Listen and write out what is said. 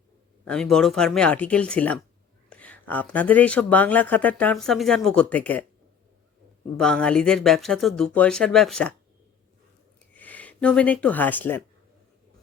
আমি বড় ফার্মে আর্টিকেল ছিলাম। আপনাদের এইসব বাংলা খাতার টার্মস আমি জানবো কোত্থেকে? বাঙালিদের ব্যবসা তো দু পয়সার ব্যবসা। নবীন একটু হাসলেন।